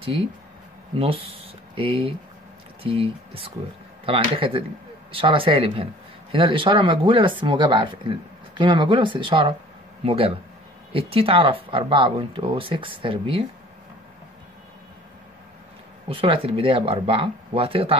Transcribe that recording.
T نص A T square. طبعا ده كانت الإشارة سالب هنا، هنا الإشارة مجهولة بس موجبة، عارف القيمة مجهولة بس الإشارة موجبة. ال T اتعرف 4.06 تربيع، وسرعة البداية ب4، وهتقطع.